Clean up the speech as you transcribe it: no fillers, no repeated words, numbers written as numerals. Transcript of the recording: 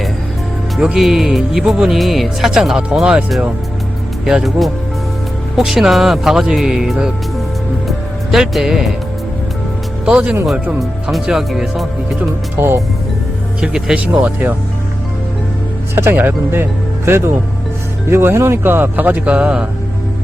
여기 이 부분이 살짝 더 나와 있어요. 그래가지고 혹시나 바가지를 뗄 때 떨어지는 걸 좀 방지하기 위해서 이게 좀 더 길게 대신 것 같아요. 살짝 얇은데 그래도 이거 해놓으니까 바가지가.